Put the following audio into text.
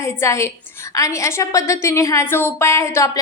राहायचं आहे. आणि अशा पद्धतीने हा जो उपाय आहे तो आपल्याला.